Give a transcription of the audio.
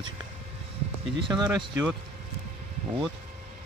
И здесь она растет. Вот.